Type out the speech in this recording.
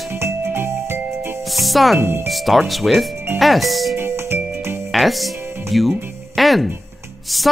Sun starts with S. S-U-N.